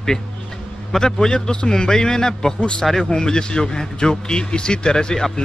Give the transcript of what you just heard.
पे। मतलब बोलिए तो दोस्तों मुंबई में ना बहुत सारे होमलेस लोग हैं जो कि इसी तरह से अपना।